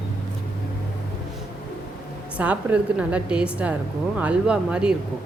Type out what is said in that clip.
சாப்பிட்றதுக்கு நல்லா டேஸ்ட்டாக இருக்கும், அல்வா மாதிரி இருக்கும்.